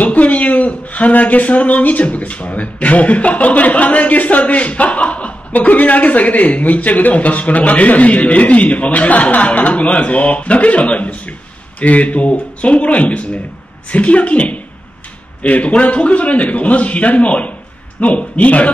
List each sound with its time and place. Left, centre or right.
0.0 s speech: left